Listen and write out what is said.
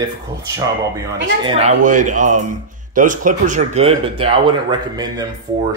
Difficult job, I'll be honest. And I would, those clippers are good, but I wouldn't recommend them for